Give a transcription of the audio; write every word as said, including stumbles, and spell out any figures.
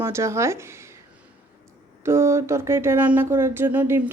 মজা হয়। তো তরকারিটা রান্না করার জন্য ডিম।